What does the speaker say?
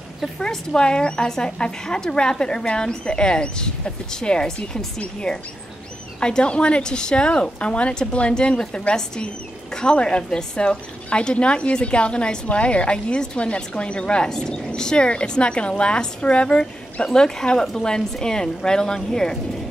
The first wire, as I've had to wrap it around the edge of the chair, as you can see here. I don't want it to show. I want it to blend in with the rusty color of this, so I did not use a galvanized wire. I used one that's going to rust. Sure, it's not going to last forever, but look how it blends in right along here.